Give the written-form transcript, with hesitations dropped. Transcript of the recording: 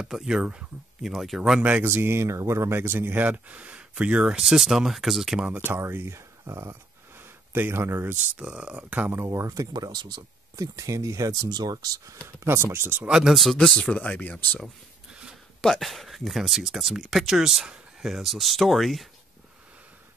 Your, you know, like your Run magazine or whatever magazine you had for your system, because it came on the Atari, the 800s, the Commodore. I think what else was it? I think Tandy had some Zorks, but not so much this one. This is for the IBM, so. But you can kind of see it's got some neat pictures, has a story.